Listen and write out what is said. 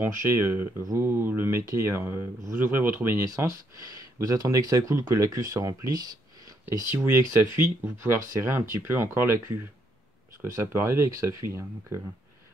Branchez, vous le mettez, vous ouvrez votre robinet essence, vous attendez que ça coule, que la cuve se remplisse, et si vous voyez que ça fuit, vous pouvez resserrer un petit peu encore la cuve. Parce que ça peut arriver que ça fuit, hein, donc.